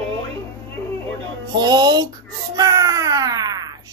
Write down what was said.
Hulk smash!